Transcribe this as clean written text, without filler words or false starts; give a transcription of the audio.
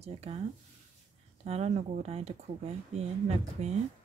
ချက်ကဒါတော့ငကိုတိုင်းတစ်ခုပဲ။ပြီးရင်နှစ်ခွင်း။